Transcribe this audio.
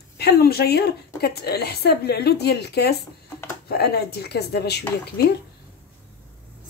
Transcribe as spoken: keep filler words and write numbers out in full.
بحال المجير كت... على حساب العلو ديال الكاس. فأنا عندي الكاس دابا شوية كبير.